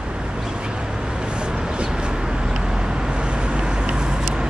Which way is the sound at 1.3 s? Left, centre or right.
Right.